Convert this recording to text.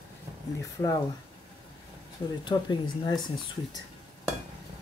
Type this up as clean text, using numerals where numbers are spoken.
In the flour, so the topping is nice and sweet.